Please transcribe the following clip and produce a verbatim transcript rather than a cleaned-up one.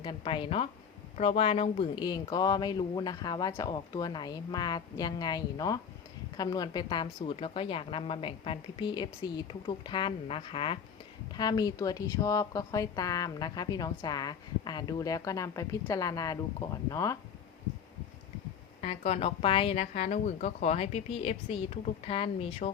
กันไปเนาะเพราะว่าน้องบึงเองก็ไม่รู้นะคะว่าจะออกตัวไหนมายังไงเนาะ คำนวณไปตามสูตรแล้วก็อยากนำมาแบ่งปันพี่ๆ เอฟ ซี ทุกๆท่านนะคะ ถ้ามีตัวที่ชอบก็ค่อยตามนะคะ พี่น้องจ๋าดูแล้วก็นำไปพิจารณาดูก่อนเนาะ ก่อนออกไปนะคะน้องหวึงก็ขอให้พี่ๆ เอฟ ซี ทุกๆท่านมีโชค